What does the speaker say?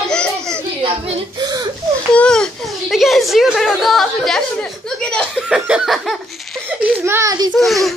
I get zoom in on that for definite. Look at him. He's mad. He's coming.